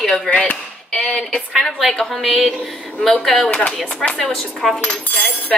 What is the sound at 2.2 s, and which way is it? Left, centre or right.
A woman's voice, centre.